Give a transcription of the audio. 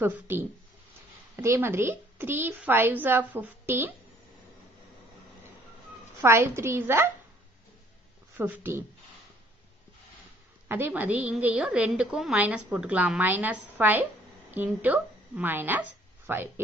15. அதே மாதிரி 3 5s are 15, 5 3s are 15. அதே மாதிரி இங்கேயும் ரெண்டுக்கும் மைனஸ் போட்டுக்கலாம். Minus 5 into minus 5.